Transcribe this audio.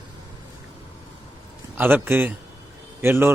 அதற்கு எல்லோரும்.